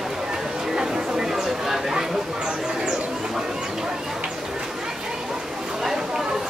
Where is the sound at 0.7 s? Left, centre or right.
Right.